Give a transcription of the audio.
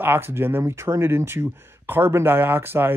Oxygen, then we turn it into carbon dioxide.